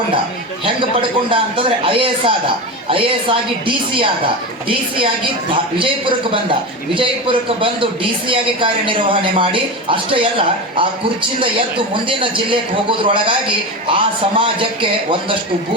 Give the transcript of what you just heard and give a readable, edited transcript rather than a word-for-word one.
ಹೆಂಗ ಪಡ್ಕೊಂಡ ಅಂತಂದ್ರೆ IAS ಆದ, IAS ಆಗಿ DC ಆದ, DC ಆಗಿ ವಿಜಯಪುರಕ್ಕೆ ಬಂದ. ವಿಜಯಪುರಕ್ಕೆ ಬಂದು DC ಆಗಿ ಕಾರ್ಯನಿರ್ವಹಣೆ ಮಾಡಿ, ಅಷ್ಟೇ ಅಲ್ಲ, ಆ ಕುರ್ಚಿಂದ ಎದ್ದು ಮುಂದಿನ ಜಿಲ್ಲೆಗೆ ಹೋಗೋದ್ರೊಳಗಾಗಿ ಆ ಸಮಾಜಕ್ಕೆ ಒಂದಷ್ಟು.